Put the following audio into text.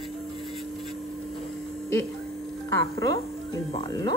E apro il ballo.